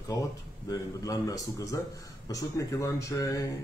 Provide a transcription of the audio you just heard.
קרקעות בנדל"ן מהסוג הזה, פשוט מכיוון.